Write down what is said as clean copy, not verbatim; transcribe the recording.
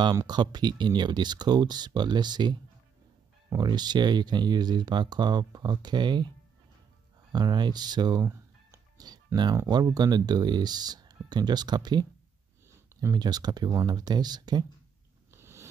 Copy any of these codes, but let's see what is here. You can use this backup. Okay, all right, so now what we're gonna do is we can just copy. Let me just copy one of this. Okay.